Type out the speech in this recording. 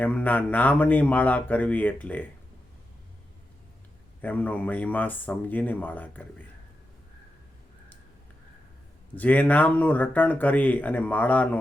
એમના નામની માળા કરવી એટલે એમનો મહિમા સમજીને માળા કરવી. જે નામનું રટણ કરી અને માળાનો